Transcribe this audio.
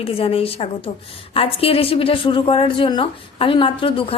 জানাই স্বাগত। আজকে রেসিপিটা শুরু করার জন্য আমি মাত্র দুখানা।